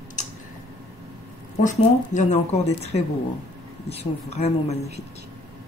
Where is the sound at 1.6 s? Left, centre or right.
Left.